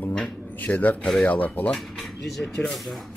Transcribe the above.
Bunun şeyler, tereyağlar falan. Rize, Trabzon.